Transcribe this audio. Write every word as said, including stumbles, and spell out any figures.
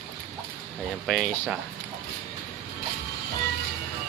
Ayan pa yung isa.